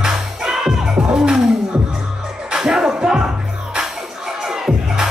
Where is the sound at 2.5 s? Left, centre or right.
Centre.